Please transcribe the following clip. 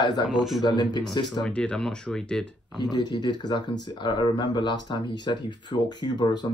That go through the Olympic system. He did. I'm not sure he did. He did, because I can see, I remember last time he said he fought Cuba or something.